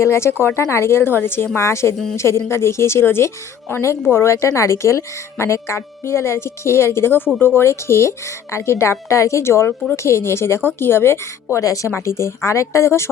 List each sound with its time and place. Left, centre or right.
0.0 s speech: left
11.5 s a woman's voice: left